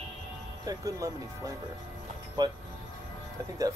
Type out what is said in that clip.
Got good lemony flavor, but I think that